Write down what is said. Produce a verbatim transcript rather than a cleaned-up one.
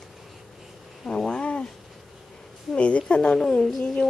娃娃，每次看到录影机就。